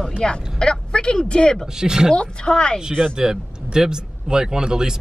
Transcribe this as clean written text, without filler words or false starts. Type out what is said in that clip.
Yeah, I got freaking dib both times. She got dib. Dib's like one of the least